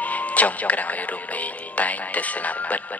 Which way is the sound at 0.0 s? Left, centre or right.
Left.